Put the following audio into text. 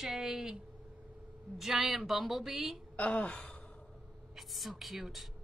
Giant bumblebee. Oh, it's so cute.